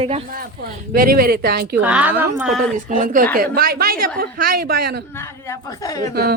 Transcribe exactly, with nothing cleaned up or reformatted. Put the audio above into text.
Very very thank you. Photo తీసుకున్నందుకు. Okay, bye bye చెప్పు. Hi bye అను. నాకు చెప్ప.